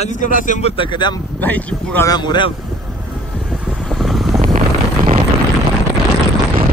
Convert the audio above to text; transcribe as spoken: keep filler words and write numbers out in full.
Am zis că vrea să se învârtă, că de-am dai pula mea, muream.